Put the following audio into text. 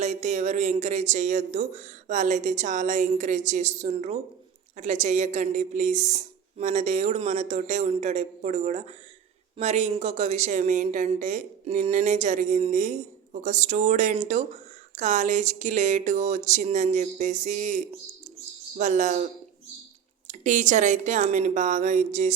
అయితే ఎవరు ఎంకరేజ్ చేయొద్దు, వాళ్ళైతే చాలా ఎంకరేజ్ చేస్తుండ్రు. అట్లా చెయ్యకండి ప్లీజ్. మన దేవుడు మనతోటే ఉంటాడు ఎప్పుడు కూడా. మరి ఇంకొక విషయం ఏంటంటే, నిన్ననే జరిగింది. ఒక స్టూడెంటు కాలేజ్కి లేటుగా వచ్చిందని చెప్పేసి వాళ్ళ టీచర్ అయితే ఆమెని బాగా ఇది చేసి.